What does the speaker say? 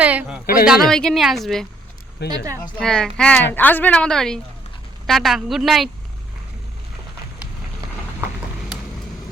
ওই দাদাভাইকে নিয়ে আসবে। হ্যাঁ হ্যাঁ, আসবেন আমাদের বাড়ি। Tata, good night.